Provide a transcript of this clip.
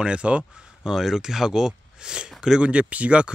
에서 이렇게 하고, 그리고 이제 비가.